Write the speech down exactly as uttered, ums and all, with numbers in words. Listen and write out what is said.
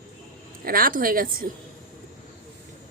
রাত হয়ে গেছে।